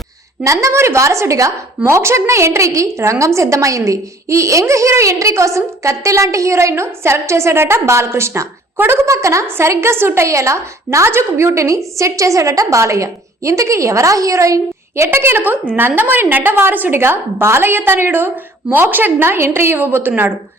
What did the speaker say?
నందమూరి వారసుడిగా మోక్షజ్ఞ ఎంట్రీకి రంగం సిద్ధమైంది. ఈ young hero entry కోసం కత్తి లాంటి హీరోయిన్ ను సెలెక్ట్ చేశాడట బాలకృష్ణ. కొడుకు పక్కన సరిగ్గా సూట్ అయ్యేలా నాజుక్ బ్యూటీని సెట్ చేశాడట బాలయ్య. ఇంతకీ ఎవరా హీరోయిన్? ఎట్టకేలకు నందమూరి నట వారసుడిగా బాలయ్య తనయుడు మోక్షజ్ఞ ఎంట్రీ ఇవ్వబోతున్నాడు.